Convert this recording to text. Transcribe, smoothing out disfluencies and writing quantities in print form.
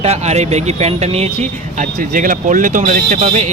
আর এই ব্যাগি প্যান্টটা নিয়েছি। আর যেগুলো পরলে তোমরা দেখতে পাবে।